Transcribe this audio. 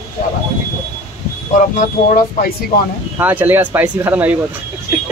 और अपना थोड़ा स्पाइसी कॉर्न है। हाँ चलेगा, स्पाइसी खाता मैं भी बहुत।